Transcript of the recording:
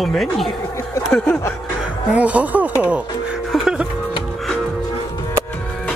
Menu. Whoa.